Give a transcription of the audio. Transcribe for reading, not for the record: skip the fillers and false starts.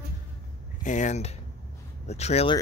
And the trailer